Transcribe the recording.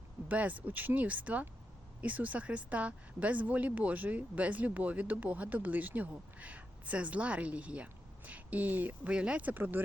Без учнівства Ісуса Христа, без волі Божої, без любові до Бога, до ближнього. Це зла релігія. І виявляється, про